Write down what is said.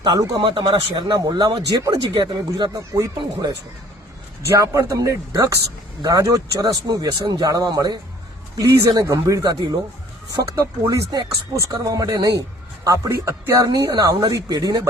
તાલુકામાં, તમારા શહેરના મોહલ્લામાં, જે પણ જગ્યાએ તમે ગુજરાતના કોઈ પણ ખૂણે છો, જ્યાં પણ તમને ડ્રગ્સ, ગાંજો, ચરસનું વ્યસન જાણવા મળે, પ્લીઝ એને ગંભીરતાથી લો. ફક્ત પોલીસને એક્સપોઝ કરવા માટે નહીં, આપણી અત્યારની અને આવનારી પેઢીને.